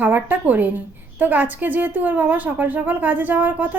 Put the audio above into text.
খাবারটা করে নিই। তো আজকে যেহেতু ওর বাবা সকাল সকাল কাজে যাওয়ার কথা।